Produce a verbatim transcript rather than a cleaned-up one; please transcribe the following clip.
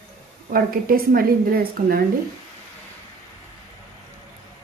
వడకెట్టేసి మళ్ళీ ఇందులో వేసుకుందామండి.